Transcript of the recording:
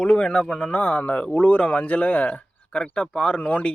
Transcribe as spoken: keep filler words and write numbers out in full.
உழுவு என்ன பண்ணுன்னா, அந்த உழுவுற மஞ்சளை கரெக்டாக பார் நோண்டி.